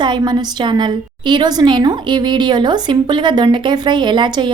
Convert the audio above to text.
Sai Manu's channel. ఈరోజు నేను ఈ వీడియోలో సింపుల్గా దొండకాయ ఫ్రై ఎలా చేయాలో.